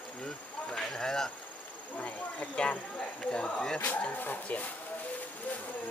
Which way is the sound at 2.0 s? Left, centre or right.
Left.